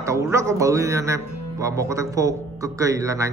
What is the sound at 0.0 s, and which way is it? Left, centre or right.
Speech, centre.